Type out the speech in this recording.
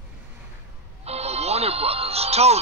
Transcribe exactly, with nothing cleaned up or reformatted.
A Warner Brothers television.